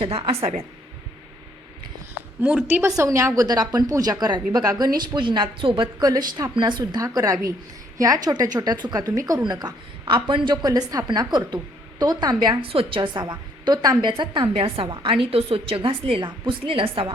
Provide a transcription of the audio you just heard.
असाव्यात. मूर्ती बसवण्या अगोदर आपण पूजा करावी. बघा, गणेश पूजनात सोबत कलश स्थापनासुद्धा करावी. ह्या छोट्या छोट्या चुका तुम्ही करू नका. आपण जो कलश स्थापना करतो तो तांब्या स्वच्छ असावा, तो तांब्याचा तांब्या असावा आणि तो स्वच्छ घासलेला पुसलेला असावा.